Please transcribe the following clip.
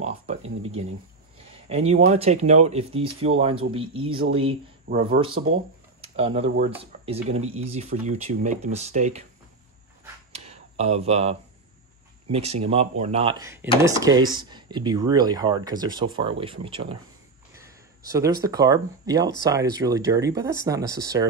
Off, but in the beginning. And you want to take note if these fuel lines will be easily reversible. In other words, is it going to be easy for you to make the mistake of mixing them up or not? In this case, it'd be really hard because they're so far away from each other. So there's the carb. The outside is really dirty, but that's not necessarily